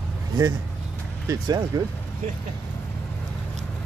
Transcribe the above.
Yeah, it sounds good.